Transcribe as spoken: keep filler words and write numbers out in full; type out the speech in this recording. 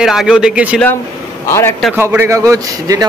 এর আগেও দেখেছিলাম। আর একটা খবরের কাগজ যেটা।